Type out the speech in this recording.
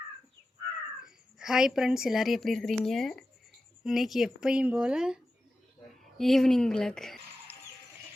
Hi friends, எல்லோரும் எப்படி இருக்கிறீங்க? இன்றைக்கி எப்பயும் போல் ஈவினிங் விளாக்.